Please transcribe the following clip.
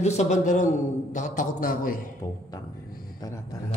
Doon sa banda ron, takot na ako eh. Putang. Tara, tara.